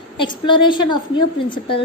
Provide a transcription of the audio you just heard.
Exploration of new principles.